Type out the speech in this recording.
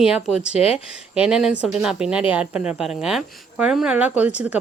போச்சு. என்னென்னு சொல்லிட்டு நான் பின்னாடி ஆட் பண்ணுறேன் பாருங்கள். குழம்பு நல்லா கொதிச்சதுக்கு.